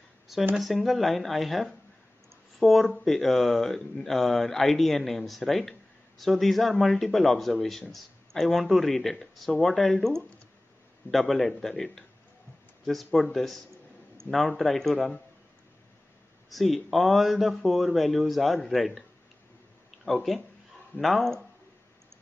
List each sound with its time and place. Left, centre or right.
0.6 s speech: centre
14.2 s speech: left
14.6 s speech: centre
16.4 s speech: centre
21.0 s speech: centre